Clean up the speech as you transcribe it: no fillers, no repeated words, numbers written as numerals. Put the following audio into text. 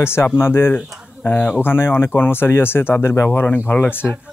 লাগছে আপনাদের ওখানে অনেক কর্মচারী আছে, তাদের ব্যবহার অনেক ভালো লাগছে।